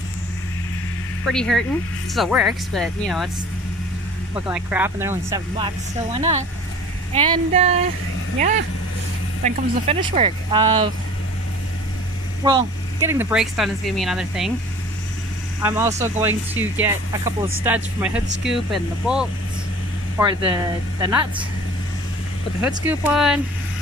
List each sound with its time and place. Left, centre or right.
1.2 s speech: centre
4.5 s speech: centre
7.2 s speech: centre
12.4 s speech: centre
15.6 s speech: centre
22.6 s speech: centre